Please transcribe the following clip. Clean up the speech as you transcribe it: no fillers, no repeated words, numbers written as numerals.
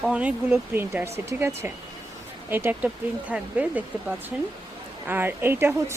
অনেকগুলো প্রিন্ট আসছে, ঠিক আছে? এটা একটা প্রিন্ট থাকবে, দেখতে পাচ্ছেন। আর এইটা হচ্ছে।